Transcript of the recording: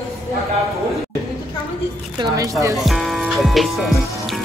Pelo amor de Deus. É posição, né?